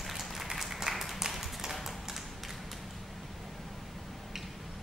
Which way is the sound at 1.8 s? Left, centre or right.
Centre.